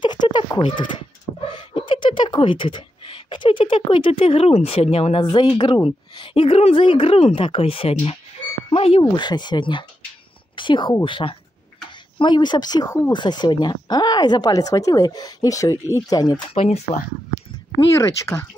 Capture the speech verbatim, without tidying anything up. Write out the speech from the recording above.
Ты кто такой тут? Ты кто такой тут? Кто это такой тут игрун сегодня у нас за игрун? Игрун за игрун такой сегодня. Маюша сегодня. Психуша. Маюся психуса сегодня. Ай, за палец схватила и, и все, и тянет, понесла. Мирочка.